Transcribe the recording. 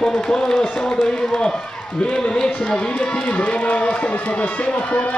Ponovo samo da vidimo, vrijeme nećemo vidjeti, vrijeme, ostali smo bez semafora.